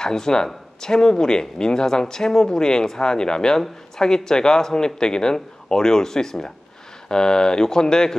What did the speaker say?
단순한 채무불이행, 민사상 채무불이행 사안이라면 사기죄가 성립되기는 어려울 수 있습니다. 요컨대